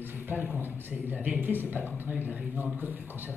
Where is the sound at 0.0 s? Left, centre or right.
Right.